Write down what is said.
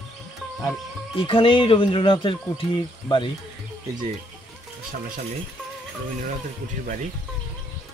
আর এখানেই রবীন্দ্রনাথের কুঠির বাড়ি, এই যে সামনাসামনি রবীন্দ্রনাথের কুঠির বাড়ি।